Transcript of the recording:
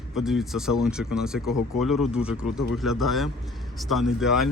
Подивіться, салончик у нас якого кольору, дуже круто виглядає. Стан ідеальний.